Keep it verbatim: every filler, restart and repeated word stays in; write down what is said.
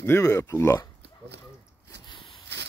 Değil mi Abdullah?